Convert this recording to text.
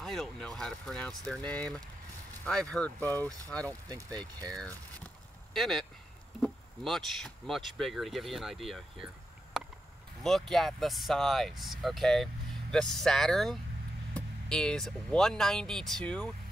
I don't know how to pronounce their name. I've heard both. I don't think they care. In it, much, much bigger to give you an idea here. Look at the size, okay? The Saturn is 192.